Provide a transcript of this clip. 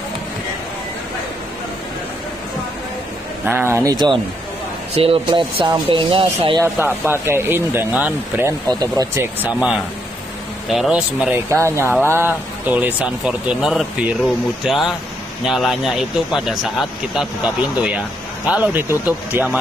Nah, ini John, seal plate sampingnya saya tak pakein dengan brand Otoproject sama. Terus mereka nyala tulisan Fortuner biru muda, nyalanya itu pada saat kita buka pintu ya. Kalau ditutup dia mati.